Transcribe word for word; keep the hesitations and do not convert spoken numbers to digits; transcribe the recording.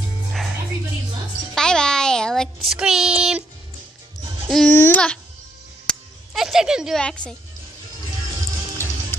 Everybody loves to Bye bye. I like to scream. Mwah. I'm still gonna do it actually.